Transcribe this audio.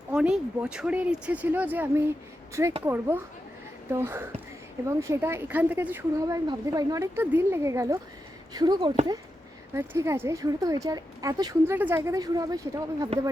অনেক বছরের ইচ্ছে ছিল যে আমি ট্রেক করব, তো এবং সেটা এখান থেকে যে শুরু হবে আমি ভাবতে পারিনি। অনেকটা দিন লেগে গেল শুরু করতে, বাট ঠিক আছে, শুরু তো হয়েছে। আর এত সুন্দর একটা জায়গাতে শুরু হবে সেটাও আমি ভাবতে পারি।